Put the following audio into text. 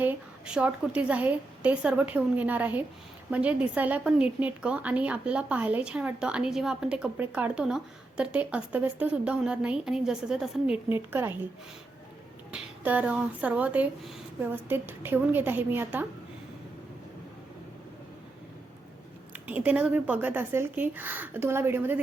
Short kurtis आहे ते सर्व ठेवून घेणार आहे. म्हणजे दिसायला पण नीटनेटकं आणि आपल्याला पाहायलाही छान वाटतं आणि जेव्हा आपण ते कपडे काढतो ना तर ते अस्तव्यस्तसुद्धा होणार नाही आणि जसंच तसं नीटनेटकं राहील. तर सर्व ते व्यवस्थित ठेवून घेत आहे मी आता. इथे ना तुम्ही बघत असेल की तुम्हाला व्हिडिओमध्ये.